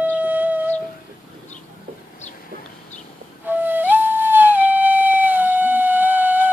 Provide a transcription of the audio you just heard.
(no speech)